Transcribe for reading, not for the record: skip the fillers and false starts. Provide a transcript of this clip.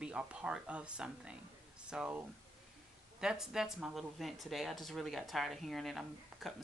Be a part of something. So that's my little vent today. I just really got tired of hearing it. I'm cutting.